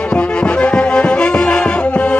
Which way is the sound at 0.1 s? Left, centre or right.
Left.